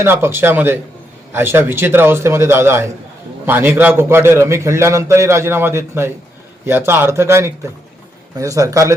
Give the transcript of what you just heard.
ना पक्षामध्ये अशा विचित्र अवस्थेमध्ये दादा आहे. माणिकराव कोकाटे रमी खेळल्यानंतरही राजीनामा देत नाही, याचा अर्थ काय निघतंय? म्हणजे सरकारला.